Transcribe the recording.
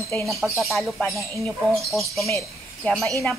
Kayo ng pagtatalo pa ng inyo pong customer. Kaya mainam.